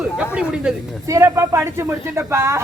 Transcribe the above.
எப்படி முடிந்தது? சிறப்பா படிச்சு முடிச்சுட்டப்பா.